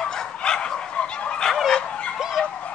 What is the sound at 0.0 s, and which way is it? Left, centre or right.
Fowl, centre.